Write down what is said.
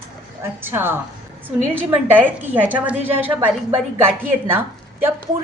अच्छा, सुनीलजी म्हणतायत की ह्याच्यामध्ये ज्या अशा बारीक बारीक गाठी आहेत ना, त्या पूर्ण.